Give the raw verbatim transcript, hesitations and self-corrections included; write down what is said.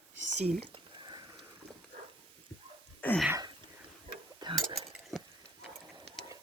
Сіль. Ех. Так.